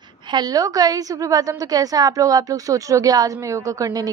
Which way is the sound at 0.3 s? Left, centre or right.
Right.